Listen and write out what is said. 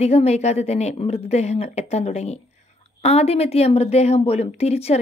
അധികം വൈകാതെ തന്നെ മൃതദേഹങ്ങൾ എത്താൻ തുടങ്ങി. ആദ്യമെത്തിയ മൃതദേഹം പോലും.